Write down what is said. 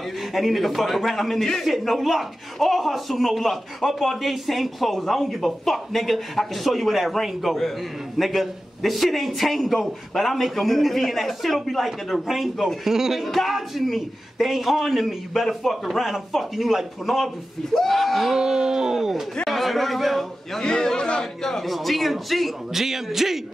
Any nigga fuck around, I'm in this shit, no luck. All hustle, no luck. Up all day, same clothes. I don't give a fuck, nigga. I can show you where that rain go. Nigga, this shit ain't tango, but I make a movie and that shit'll be like a Durango. They ain't dodging me. They ain't on to me. You better fuck around. I'm fucking you like pornography. Ooh. It's GMG. GMG.